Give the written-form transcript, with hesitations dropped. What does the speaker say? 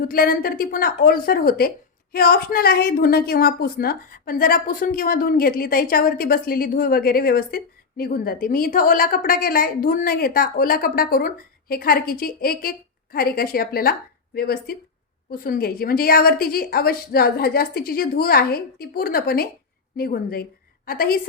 धुतल्यानंतर ती पुन्हा ओलसर होते. हे ऑप्शनल आहे धुणं किंवा पुसणं, पण जरा पुसून किंवा धुवून घेतली तर याच्यावरती बसलेली धूळ वगैरे व्यवस्थित निघून जाते. मी इथं ओला कपडा केला आहे, धुवून न घेता ओला कपडा करून हे खारकीची एक एक खारीक अशी आपल्याला व्यवस्थित पुसून घ्यायची, म्हणजे यावरती जी जास्तीची जी धूळ आहे ती पूर्णपणे निघून जाईल. आता ही